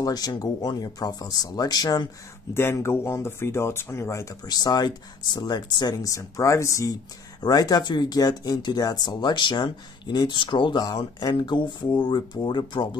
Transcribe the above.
Selection, go on your profile selection, then go on the three dots on your right upper side, select settings and privacy. Right after you get into that selection, you need to scroll down and go for report a problem.